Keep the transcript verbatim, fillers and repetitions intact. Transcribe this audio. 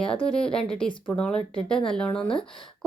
അതൊരു രണ്ട് ടീസ്പൂണോളം ഇട്ടിട്ട് നല്ലോണം ഒന്ന്.